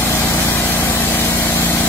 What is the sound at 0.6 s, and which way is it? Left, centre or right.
Vehicle, left.